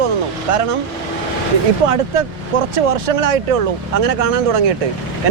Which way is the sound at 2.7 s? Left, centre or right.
Right.